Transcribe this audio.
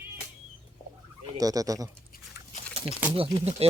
Ito, ito, ito, ito.